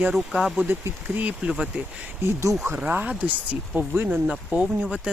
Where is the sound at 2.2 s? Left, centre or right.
Right.